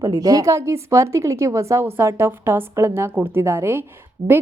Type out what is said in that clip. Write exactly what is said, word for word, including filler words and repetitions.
ಹೀಗಾಗಿ ಸ್ಪರ್ಧಿಗಳಿಗೆ ಹೊಸ ಹೊಸ ಟಫ್ ಟಾಸ್ಕ್ಗಳನ್ನ ಕೊಡ್ತಿದ್ದಾರೆ. ಬಿಗ್.